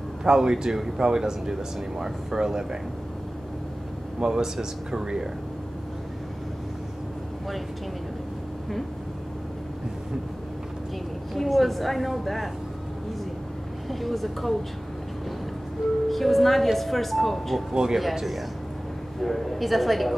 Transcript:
Probably do. He probably doesn't do this anymore for a living. What was his career? What is Jimmy doing? Hmm? Jimmy. He was, I know that. Easy. He was a coach. He was Nadia's first coach. We'll give it to you. He's athletic.